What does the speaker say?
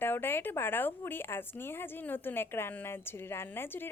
Diet বাড়াও পুরি, আজ নিয়ে হাজির নতুন এক রান্নার ঝুড়ি। রান্নার ঝুড়ির।